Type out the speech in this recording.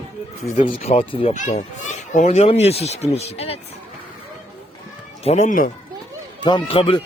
Biz de bizi katil yaptı ha. Oynayalım mı yeşil ışıklı ışık? Evet. Tamam mı? Tamam kabul.